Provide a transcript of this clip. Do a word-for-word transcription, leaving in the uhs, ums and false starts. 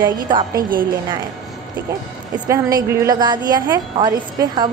जाएगी, तो आपने यही लेना है, ठीक है। इस पर हमने ग्लू लगा दिया है और इस पर अब।